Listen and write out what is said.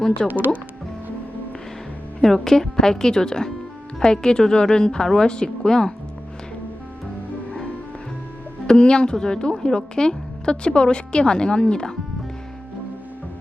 기본적으로 이렇게 밝기 조절은 바로 할 수 있고요. 음량 조절도 이렇게 터치바로 쉽게 가능합니다.